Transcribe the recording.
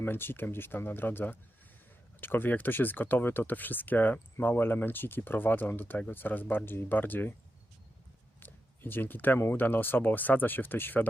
Elemencikiem gdzieś tam na drodze. Aczkolwiek jak ktoś jest gotowy, to te wszystkie małe elemenciki prowadzą do tego coraz bardziej i bardziej. I dzięki temu dana osoba osadza się w tej świadomości.